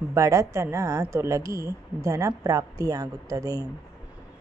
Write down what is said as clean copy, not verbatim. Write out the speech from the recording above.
ಬಡತನ ತೊಲಗಿ ಧನಪ್ರಾಪ್ತಿಯಾಗುತ್ತದೆ.